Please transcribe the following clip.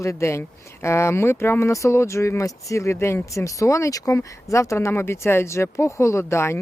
День. Ми прямо насолоджуємось цілий день цим сонечком. Завтра нам обіцяють вже похолодання.